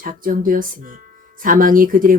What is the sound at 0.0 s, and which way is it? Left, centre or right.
Speech, right.